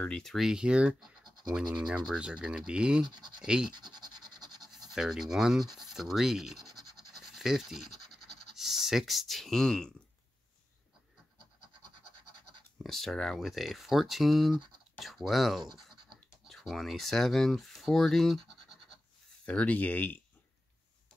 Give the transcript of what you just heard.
33 here. Winning numbers are going to be 8, 31, 3, 50, 16. I'm going to start out with a 14, 12, 27, 40, 38.